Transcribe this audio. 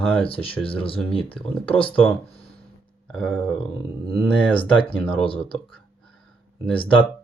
Намагаються щось зрозуміти. Вони просто не здатні на розвиток, не здатні.